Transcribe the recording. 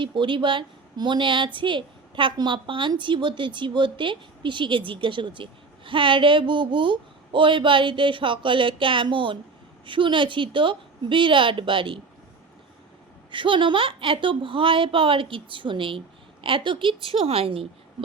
পরিবার মনে আছে? ঠাকুমা পান চিবোতে চিবোতে পিসিকে জিজ্ঞাসা করছে, হ্যাঁ রে বুবু, ওই বাড়িতে সকালে কেমন? শুনেছি তো বিরাট বাড়ি। শোনো মা, এত ভয় পাওয়ার কিচ্ছু নেই, এত কিচ্ছু হয়নি।